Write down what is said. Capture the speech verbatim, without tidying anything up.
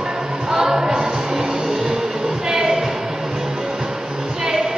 Shake. Shake.